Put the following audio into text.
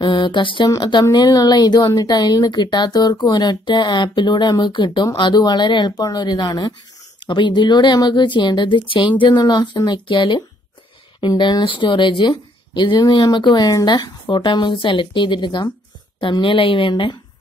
Custom thumbnail എന്നുള്ള ഇത് വന്നിട്ട് അതിൽ നിന്ന് കിട്ടാത്തവർക്ക് ഒരൊറ്റ ആപ്പിലൂടെ നമുക്ക് കിട്ടും. അത് വളരെ എളുപ്പമുള്ള ഒരിതാണ്. അപ്പോൾ ഇതിലൂടെ നമുക്ക് ചെയ്യേണ്ടത് ചേഞ്ച് എന്നുള്ള ഓപ്ഷൻ നോക്കിയാൽ ഇന്റേണൽ സ്റ്റോറേജ്, ഇതിൽ നിന്ന് നമുക്ക് വേണ്ട ഫോട്ടോ നമുക്ക് സെലക്ട് ചെയ്തെടുക്കാം. തംബ്നെയിലായി വേണ്ട.